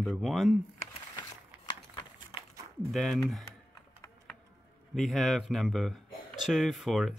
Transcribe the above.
Number 1. Then we have number 2 for